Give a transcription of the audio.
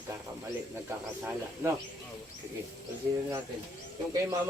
Nagkakamali, nagkakasala, no? Sige, alisin natin. Yung kay mama.